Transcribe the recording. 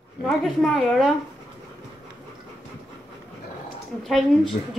Marcus Mariota and Titans.